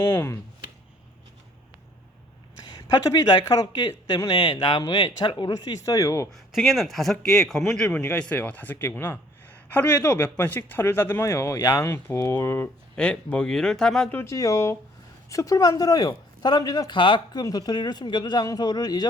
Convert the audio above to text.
발톱이 날카롭기 때문에 나무에 잘 오를 수 있어요. 등에는 5개의 검은 줄무늬가 있어요. 5개구나. 하루에도 몇 번씩 털을 다듬어요. 양볼에 먹이를 담아두지요. 숲을 만들어요. 다람쥐는 가끔 도토리를 숨겨도 장소를 잊어.